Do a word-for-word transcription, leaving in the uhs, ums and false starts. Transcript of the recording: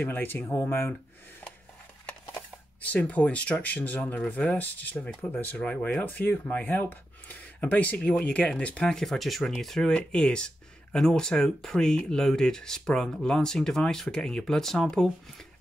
Stimulating hormone. Simple instructions on the reverse. Just let me put those the right way up for you, might help. And basically what you get in this pack, if I just run you through it, is an auto pre-loaded sprung lancing device for getting your blood sample,